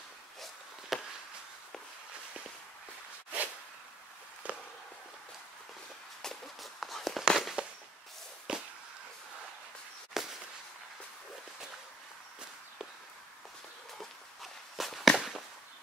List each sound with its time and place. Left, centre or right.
0.4 s walk: centre
4.4 s a sound: right
6.2 s walk: centre
7.2 s fireworks: centre
8.5 s a sound: centre
10.1 s firecracker: centre
13.9 s walk: centre
15.1 s firecracker: centre